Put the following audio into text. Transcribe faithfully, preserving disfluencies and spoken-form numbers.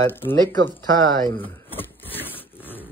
Nick of Time.